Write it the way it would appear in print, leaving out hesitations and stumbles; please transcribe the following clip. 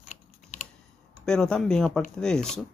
Pero también, aparte de eso,